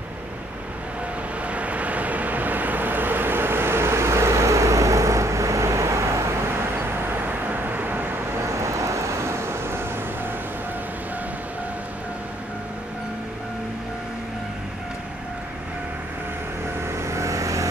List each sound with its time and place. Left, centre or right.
1.5 s vehicle: right
7.2 s vehicle: right
8.4 s vehicle: right
16.9 s vehicle: right